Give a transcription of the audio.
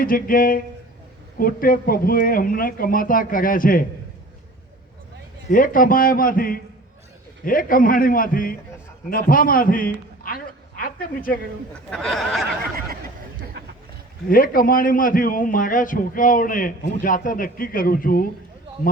જગ્યાએ કોટે પ્રભુએ અમને કમાતા કર્યા છે. એ કમાયામાંથી, એ કમાણીમાંથી, નફામાંથી, આ કેમ નીચે કર્યું? એ કમાણીમાંથી હું મારા છોકરાઓને હું જાતે નક્કી કરું છું.